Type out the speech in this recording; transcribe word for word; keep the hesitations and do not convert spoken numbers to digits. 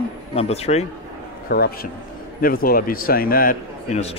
Number three, corruption. Never thought I'd be saying that in Australia.